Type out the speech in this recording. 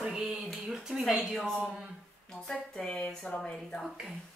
Perché degli ultimi 7, video. Sì. No, 7 se lo merita. Ok.